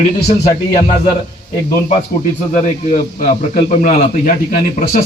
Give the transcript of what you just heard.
मेडिटेशनसाठी यांना जर एक 2-5 कोटीचं जर एक प्रकल्प मिळाला तर या ठिकाणी प्रशासन.